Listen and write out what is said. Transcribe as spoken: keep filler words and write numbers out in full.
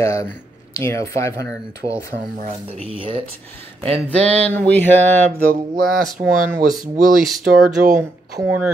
Um, you know, five hundred twelfth home run that he hit. And then we have the last one was Willie Stargell, corner.